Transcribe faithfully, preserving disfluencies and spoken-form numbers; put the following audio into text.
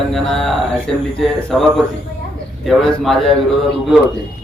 तेलंगणा असेंब्लीचे सभापती त्यावेळेस माझ्या विरोधात उभे होते.